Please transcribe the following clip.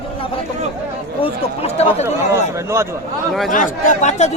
না ফেলা তো পাঁচটা বাচ্চা। নয় জন। পাঁচটা বাচ্চা।